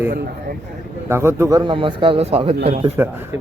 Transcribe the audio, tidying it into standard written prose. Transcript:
दाखव, तू कर नमस्कार, स्वागत करतो.